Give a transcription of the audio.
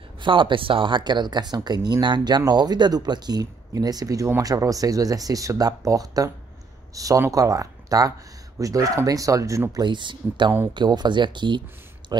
Fala pessoal, Raquel Educação Canina, dia 9 da dupla aqui. E nesse vídeo eu vou mostrar pra vocês o exercício da porta só no colar, tá? Os dois estão bem sólidos no place, então o que eu vou fazer aqui é